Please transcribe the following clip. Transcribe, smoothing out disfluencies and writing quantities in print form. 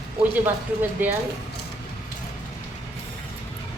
ওই যে বাথরুমের দেয়াল।